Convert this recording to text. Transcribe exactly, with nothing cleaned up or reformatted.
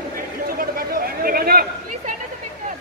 Please send us a picture.